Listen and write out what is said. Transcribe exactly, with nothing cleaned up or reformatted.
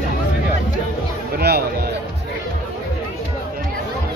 Bravo, Laja.